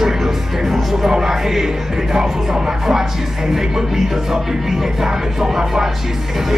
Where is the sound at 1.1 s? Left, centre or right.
Centre.